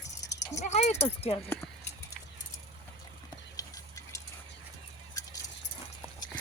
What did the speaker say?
मी आहेतच की अगं.